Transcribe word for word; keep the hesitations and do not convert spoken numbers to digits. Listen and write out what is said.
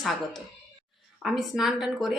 স্বাগত। আমি স্নান টান করে।